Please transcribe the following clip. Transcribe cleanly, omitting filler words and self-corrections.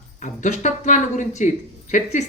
ఆ దుష్టత్వాన్ని గురించి చర్చిస్తే.